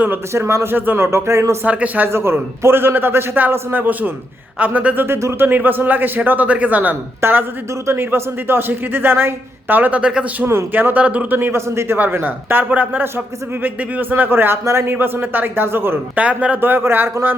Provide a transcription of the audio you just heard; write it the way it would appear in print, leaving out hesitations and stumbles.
জন্য, দেশের মানুষের জন্য ডক্টর ইউনূস স্যারকে সাহায্য করুন। প্রয়োজনে তাদের সাথে আলোচনায় বসুন। আপনাদের যদি দ্রুত নির্বাচন লাগে সেটাও তাদেরকে জানান। তারা যদি দ্রুত নির্বাচন দিতে অস্বীকৃতি জানায় তাহলে তাদের কাছে শুনুন কেন তারা দ্রুত নির্বাচন দিতে পারবে না। তারপরে আপনারা সবকিছু বিবেক দিয়ে বিবেচনা করে আপনারা নির্বাচনের তারিখ ধার্য করুন। তাই আপনারা দয়া করে আর কোনো